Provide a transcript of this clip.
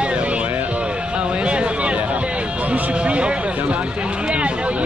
Oh, is it? Yeah. You should be here. Talk to him.